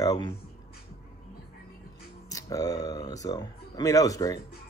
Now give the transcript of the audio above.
Album. So I mean, that was great.